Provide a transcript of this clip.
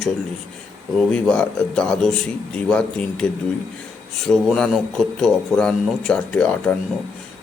39। রবিবার দ্বাদশী দিবা 3টে 2, শ্রবণা নক্ষত্র অপরাহ্ন 4টে 58।